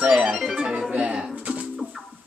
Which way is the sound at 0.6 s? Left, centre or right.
Right.